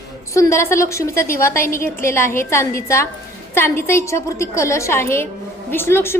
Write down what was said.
सुंदर असा लक्ष्मीचा दिवा ताईंनी घेतलेला आहे चांदीचा. चांदीचा इच्छापूर्ती कलश आहे. विष्णू लक्ष्मी.